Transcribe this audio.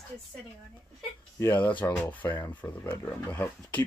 Just sitting on it. Yeah, that's our little fan for the bedroom to help keep